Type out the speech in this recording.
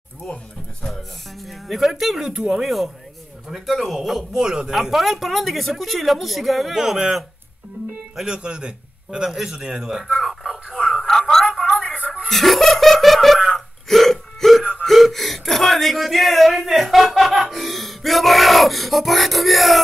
Vos sos el que sabe acá. Desconecté el Bluetooth, amigo. Desconectalo vos, vos lo tenés. Apagá el parlante que se escuche la música de acá. Vos, mirá. Ahí lo desconecté. Ya está, eso tenía que tocar. Apagá el parlante que se escuche. Estaban discutiendo, ¿viste? ¡Mira, apagá! ¡Apagá esta mierda!